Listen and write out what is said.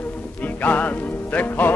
Die ganze.